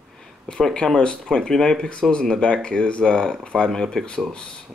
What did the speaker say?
The front camera is 0.3 megapixels and the back is 5 megapixels.